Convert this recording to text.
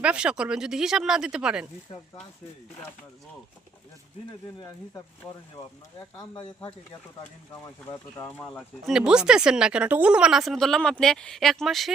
ব্যবসা করবেন যদি হিসাব না দিতে পারেন? হিসাব তো আছে, এটা আপনার ও এটা দিনে দিনে আর হিসাব করেন যাব আপনার এক আন্দাজে থাকে কি এত টাকা ইনকাম আছে বা এত টাকা মাল আছে। আপনি বুঝতেছেন না কেন? একটা অনুমান আছে না? ধরলাম আপনি এক মাসে।